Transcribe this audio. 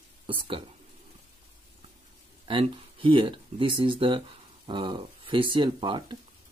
skull. And here this is the facial part.